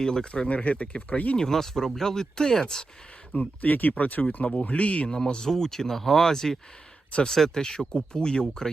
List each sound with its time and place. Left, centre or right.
0.0 s speech: centre
1.4 s speech: centre
3.3 s speech: left
5.0 s speech: centre